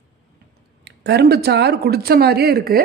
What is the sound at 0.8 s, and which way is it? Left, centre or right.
Speech, right.